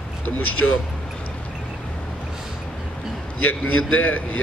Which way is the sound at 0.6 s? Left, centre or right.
Left.